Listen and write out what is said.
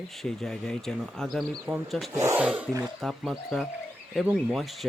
সেই জায়গায় যেন আগামী 50 থেকে 60 দিনের তাপমাত্রা এবং ময়েশ্চার।